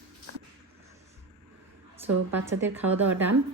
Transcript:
So বাচ্চাদের খাওয়া দাওয়া ডান।